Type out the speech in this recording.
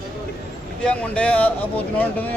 ഇത് ഞാൻ കൊണ്ടേ ആ പോത്തിനോടുണ്ടെന്ന്.